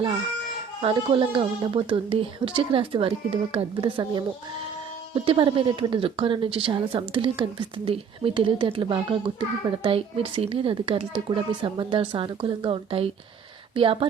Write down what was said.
అనుకూలంగా ఉండబోతుంది. వృశ్చిక రాశి వారికి ఇది ఒక అద్భుత సమయము. వృత్తిపరమైనటువంటి దృక్కోణం నుంచి చాలా సమతుల్యం కనిపిస్తుంది. మీ తెలివితేటలు బాగా గుర్తింపు పడతాయి. మీరు సీనియర్ అధికారులతో కూడా మీ సంబంధాలు సానుకూలంగా ఉంటాయి. వ్యాపార